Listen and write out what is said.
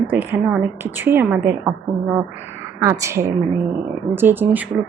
তো এখানে অনেক কিছুই আমাদের অপূর্ণ আছে, মানে যে জিনিসগুলো।